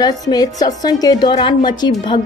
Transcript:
में सत्संग के दौरान मची।